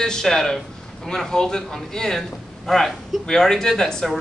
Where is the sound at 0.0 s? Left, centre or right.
Centre.